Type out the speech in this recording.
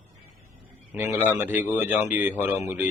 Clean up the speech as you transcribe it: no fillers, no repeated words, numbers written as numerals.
နင်္ဂလမထေရ်ကို အကြောင်းပြု၍ ဟောတော်မူလေ